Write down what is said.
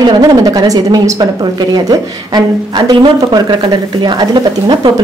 வந்து நம்ம இந்த கலர்ஸ் எதுவுமே யூஸ் பண்ண போகிறது கிடையாது. அண்ட் அந்த இன்னொரு பக்கம் இருக்கிற கலர் இருக்கு இல்லையா, அதில் பார்த்தீங்கன்னா பர்பிள்.